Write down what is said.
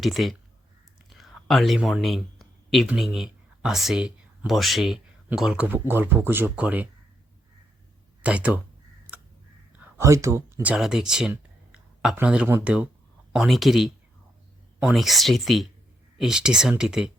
টিতে early morning, ইভিনিংয়ে আসে, বসে, গল্প গল্প গুজব করে, তাই তো? হয়তো যারা দেখছেন আপনাদের মধ্যেও অনেকেরই অনেক স্মৃতি এই স্টেশনটিতে।